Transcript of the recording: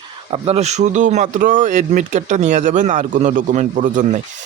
আপনারা শুধুমাত্র অ্যাডমিট কার্ডটা নিয়ে যাবেন, আর কোনো ডকুমেন্ট প্রয়োজন নেই।